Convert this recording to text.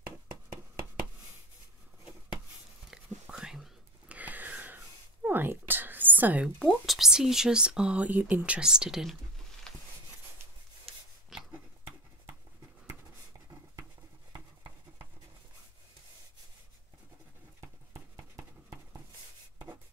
Okay. Right, so what procedures are you interested in?